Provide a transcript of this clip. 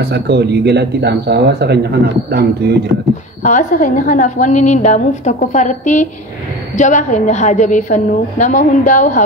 Akka waliigalaatti dhaamsa hawaasa keenya kanaaf dhaamtu yoo jiraate. Hawaasa keenya kanaaf wanni inni dhaamuuf, tokkoffaa irratti jabaa keenya haa jabeeffannu, nama hundaa'u haa.